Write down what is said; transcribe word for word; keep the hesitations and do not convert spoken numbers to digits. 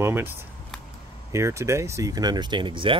Moments here today so you can understand exactly.